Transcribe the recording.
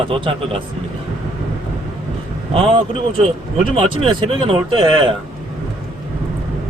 도착할 것 같습니다. 아, 그리고 저 요즘 아침에 새벽에 나올 때.